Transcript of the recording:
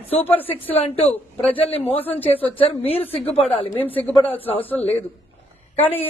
Super 6 అంటూ ప్రజల్ని మోసం చేసి వచ్చారు. మీరు సిగ్గుపడాలి, మేము సిగ్గుపడాల్సిన అవసరం లేదు. కానీ.